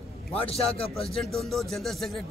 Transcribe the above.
Ward శాఖ president ఉందో, general secretary.